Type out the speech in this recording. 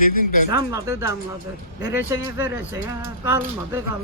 Damladı damladı, veresene veresene kalmadı kalmadı.